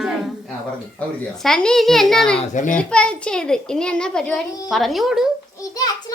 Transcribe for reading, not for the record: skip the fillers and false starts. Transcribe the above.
ആ, പറഞ്ഞു അവർ ചെയ്യാം. സണ്ണി, ഇനി എന്നാണ്? ആ, സണ്ണി. ഇതിപ്പോ ചെയ്ത് ഇനി എന്നാ പരിപാടി പറഞ്ഞുകൂടു. ഇത് അച്ഛൻ.